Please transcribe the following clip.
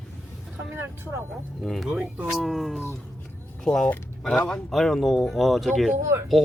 터미널 2라고? 응. Going to 플라워. Palawan? 아니요, no, 저기 보홀.